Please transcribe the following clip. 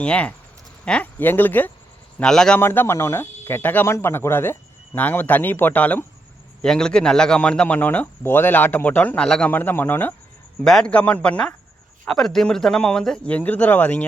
ஏன் எங்களுக்கு நல்ல கமெண்ட் தான் பண்ணணும், கெட்ட கமெண்ட் பண்ணக்கூடாது. நாங்கள் தண்ணி போட்டாலும் எங்களுக்கு நல்ல கமெண்ட் தான் பண்ணணும். போதையில் ஆட்டம் போட்டாலும் நல்ல கமெண்ட் தான் பண்ணணும். பேட் கமெண்ட் பண்ணால் அப்புறம் திமிருத்தனமாக வந்து எங்கிருந்துடா வரீங்க?